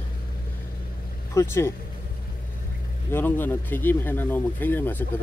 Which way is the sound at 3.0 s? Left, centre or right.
Centre.